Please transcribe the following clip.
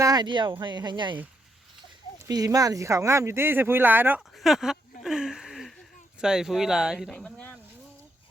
นาให้เดียวให้ใหญ่ ปีสิมานี่สิขาวงามอยู่ติใส่ปุ๋ยหลายเนาะ ใส่ปุ๋ยหลายพี่น้อง มันงามอยู่